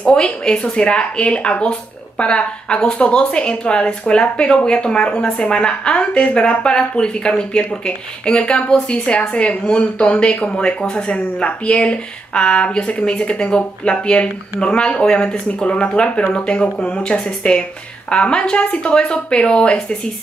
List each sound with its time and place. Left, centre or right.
0.0 s speech: left